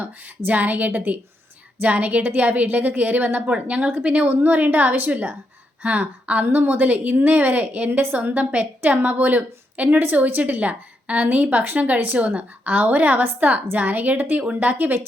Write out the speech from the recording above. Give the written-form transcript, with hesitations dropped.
ജാനകേട്ടത്തി. ജാനകേട്ടത്തി ആ വീട്ടിലേക്ക് കയറി വന്നപ്പോൾ ഞങ്ങൾക്ക് പിന്നെ ഒന്നും അറിയേണ്ട ആവശ്യമില്ല. അന്നു മുതൽ ഇന്നേ വരെ എന്റെ സ്വന്തം പെറ്റമ്മ പോലും എന്നോട് ചോദിച്ചിട്ടില്ല നീ ഭക്ഷണം കഴിച്ചോ എന്ന്. ആ ഒരവസ്ഥ ജാനകേട്ടത്തി ഉണ്ടാക്കി.